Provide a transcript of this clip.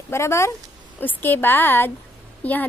बराबर। उसके बाद यहाँ।